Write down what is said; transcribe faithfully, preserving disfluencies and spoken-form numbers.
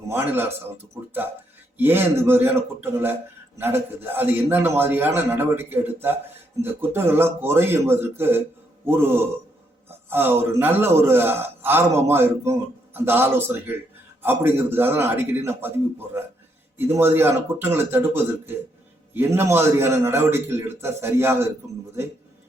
மாநில அரசாங்கத்துக்கு கொடுத்தா ஏன் இந்த மாதிரியான குற்றங்களை நடக்குது, அது என்னென்ன மாதிரியான நடவடிக்கை எடுத்தால் இந்த குற்றங்கள்லாம் குறையும் என்பதற்கு ஒரு ஒரு நல்ல ஒரு ஆரம்பமாக இருக்கும் அந்த ஆலோசனைகள் அப்படிங்கிறதுக்காக நான் அடிக்கடி நான் பதிவு போடுறேன். இது மாதிரியான குற்றங்களை தடுப்பதற்கு என்ன மாதிரியான நடவடிக்கைகள் எடுத்தால் சரியாக இருக்கும் என்பதை.